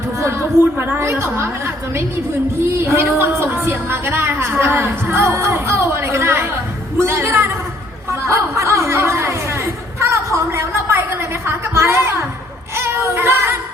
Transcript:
ทุกคนก็พูดมาได้ เฮ้ยแต่ นะคะ ว่ามันอาจจะไม่มีพื้นที่ให้ทุกคนส่งเสียงมาก็ได้ค่ะ ใช่ โอ้โอ้โอ้อะไรก็ได้ มือก็ได้นะคะปัดปัดปัด ใช่ใช่ใช่ ถ้าเราพร้อมแล้วเราไปกันเลยไหมคะ กับ ไป เพลง ค่ะ เอลลัน